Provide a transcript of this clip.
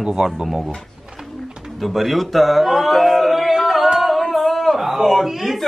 Govoriti bom mogel. Dober jutro. Bodite.